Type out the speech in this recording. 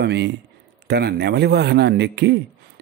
తన నెమలి వాహనాన్నెక్కి.